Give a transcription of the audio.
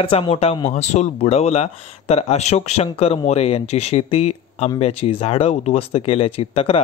मोठा महसूल बुडवला, तर अशोक शंकर मोरे यांची शेती, आंब्याची झाडं उद्ध्वस्त केल्याची तक्रार.